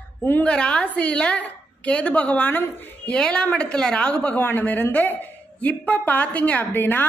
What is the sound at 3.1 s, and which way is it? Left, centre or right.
A woman's voice, centre.